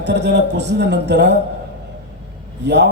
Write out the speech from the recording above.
ಅಂತರ್ಜಲ ಕುಸಿದ ನಂತರ ಯಾವ.